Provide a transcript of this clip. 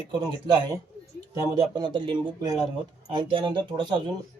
करून घेतलं आहे. त्यामध्ये आपण आता लिंबू पिळणार आहोत आणि त्यानंतर थोडंसं अजून.